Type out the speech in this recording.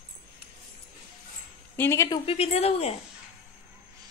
ନିନିକେ ଟୁପି ପିନ୍ଧେଇ ଦବୁ କେଁ?